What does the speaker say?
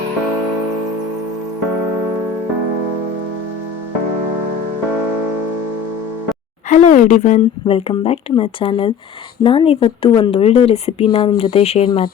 Hello everyone, welcome back to my channel. ನಾನಿವತ್ತು ಒಂದೊಳ್ಳೆ ರೆಸಿಪಿನ ನಿಮ್ಮ ಜೊತೆ ಶೇರ್ ಮಾಡ್ತೀನಿ.